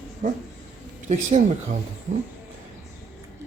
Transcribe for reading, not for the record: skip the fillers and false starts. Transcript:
Ha? Bir tek sen mi kaldın? Hı?